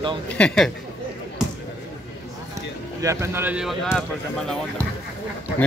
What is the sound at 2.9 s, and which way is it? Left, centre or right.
Speech, centre.